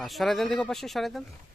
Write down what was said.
সরাই দেন দিকে পাশে সরাই দেন।